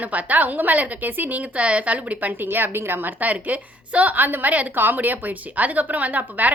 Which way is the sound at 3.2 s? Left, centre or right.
Right.